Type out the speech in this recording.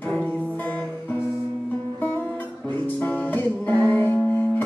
Pretty face makes me at night.